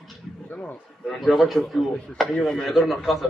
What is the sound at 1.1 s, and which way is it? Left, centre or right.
A man's voice, centre.